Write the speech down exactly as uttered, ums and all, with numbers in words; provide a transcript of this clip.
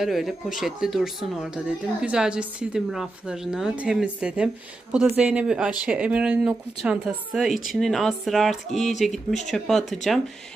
Öyle poşetli dursun orada dedim. Güzelce sildim raflarını, temizledim. Bu da Zeynep, şey, Emirhan'ın okul çantası. İçinin asırı artık iyice gitmiş, çöpe atacağım.